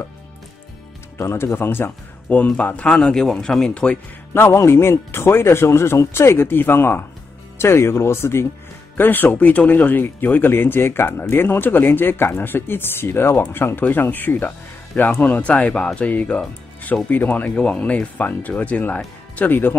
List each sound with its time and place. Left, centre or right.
1.1 s speech: left; by 4.0 s centre
4.3 s speech: left